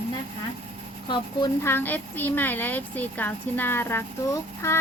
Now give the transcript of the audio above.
นะคะ ขอบคุณทั้ง FC ใหม่และ FC เก่าที่น่ารักทุกท่าน